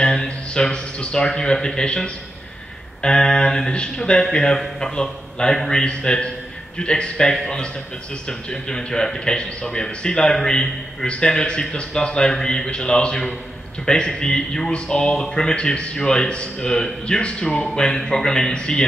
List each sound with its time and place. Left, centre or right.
0.0 s a man's voice: centre